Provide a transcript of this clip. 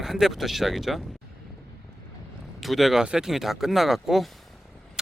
한 대부터 시작이죠. 두 대가 세팅이 다 끝나갖고.